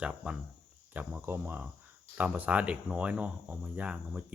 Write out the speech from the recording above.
จับมัน จับมาก็มาตามภาษาเด็กน้อยเนาะเอามาย่างเอามากิน